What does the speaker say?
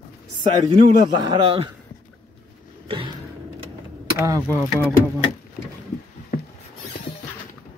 السعر جني ولاد الحرام. با با با با.